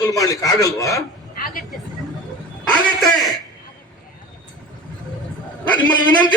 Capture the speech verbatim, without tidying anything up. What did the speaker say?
ಮಾಡ್ಲಿಕ್ಕೆ ಆಗಲ್ವಾ? ಆಗತ್ತೆ. ನಾನು ನಿಮ್ಮಲ್ಲಿ ವಿನಂತಿ.